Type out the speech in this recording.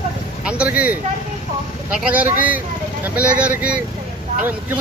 అందరికీ కలెక్టర్ గారికి, ఎమ్మెల్యే గారికి, అలాగే ముఖ్యమంత్రి.